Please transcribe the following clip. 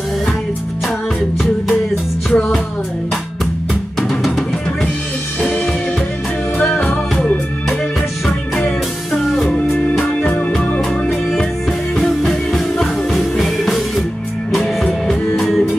Lifetime to destroy. He reached deep into the hole in your shrinking soul, but there won't be a single thing about you, baby. He's a man.